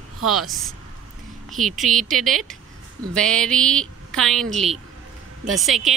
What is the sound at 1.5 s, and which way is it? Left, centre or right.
Speech, centre.